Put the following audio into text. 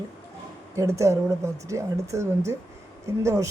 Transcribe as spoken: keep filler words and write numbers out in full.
எடுத்து அறுவடை பார்த்துட்டு அடுத்தது வந்து இந்த வருஷம்.